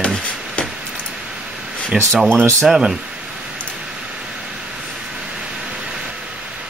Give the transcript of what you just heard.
Install 107.